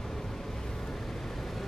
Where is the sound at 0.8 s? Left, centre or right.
Centre.